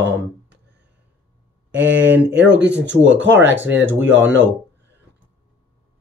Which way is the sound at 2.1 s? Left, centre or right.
Centre.